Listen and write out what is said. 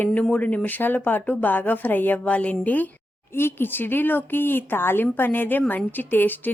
2-3 నిమిషాల పాటు బాగా ఫ్రై అవ్వాలండి. ఈ కిచిడీలోకి ఈ తాలింపు అనేది మంచి టేస్ట్.